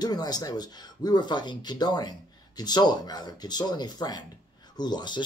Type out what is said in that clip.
Doing last night was we were fucking consoling a friend who lost his